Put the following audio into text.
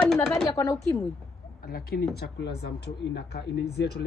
Kwani unadhani ako na ukimwi? Lakini chakula za mtu inakaa zetu.